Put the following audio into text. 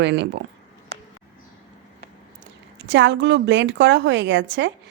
নেব। চালগুলো ব্লেন্ড করা হয়ে গেছে।